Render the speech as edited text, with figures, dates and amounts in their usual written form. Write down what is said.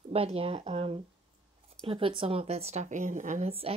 But yeah, I put some of that stuff in, and it's